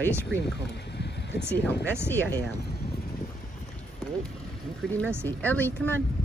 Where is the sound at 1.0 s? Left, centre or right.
Left.